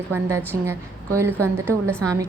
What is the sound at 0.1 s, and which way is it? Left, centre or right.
A woman's voice, centre.